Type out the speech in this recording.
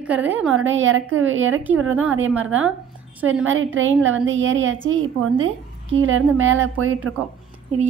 இருக்கிறது மறுபடியும் இறக்கி விடுறதும் அதே மாதிரி தான். ஸோ இந்த மாதிரி ட்ரெயினில் வந்து ஏறியாச்சு. இப்போ வந்து கீழேருந்து மேலே போயிட்டுருக்கோம். இது.